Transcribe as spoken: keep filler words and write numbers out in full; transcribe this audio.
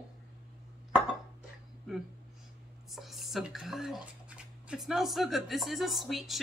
Mm. It smells so good. It smells so good. This is a sweet chili.